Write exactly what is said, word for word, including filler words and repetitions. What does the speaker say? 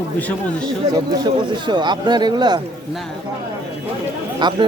চব্বিশশো পঁচিশশো। চব্বিশশো পঁচিশশো। আপনার এগুলা? না। আপনার।